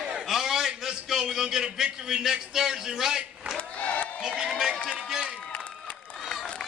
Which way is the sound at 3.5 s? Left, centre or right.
Left.